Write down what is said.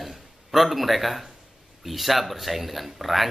Produk mereka bisa bersaing dengan Perancis.